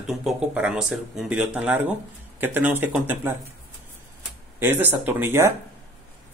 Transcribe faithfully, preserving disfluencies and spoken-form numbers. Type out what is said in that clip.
Un poco para no hacer un video tan largo. ¿Qué tenemos que contemplar? Es desatornillar.